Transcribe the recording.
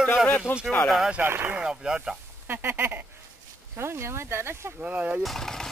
这来通漂亮。下吃用了不叫炸。从你们得了。